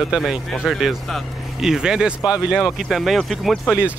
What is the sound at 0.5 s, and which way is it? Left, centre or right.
Speech, centre.